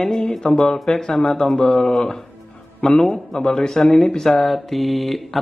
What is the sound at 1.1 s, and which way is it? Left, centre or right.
Speech, centre.